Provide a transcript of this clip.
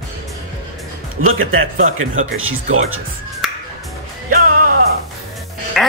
Look at that fucking hooker. She's gorgeous. Yeah!